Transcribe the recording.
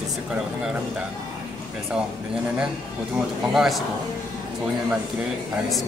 있을 거라고 생각을 합니다. 그래서 내년에는 모두 모두 건강하시고 좋은 일만 있기를 바라겠습니다.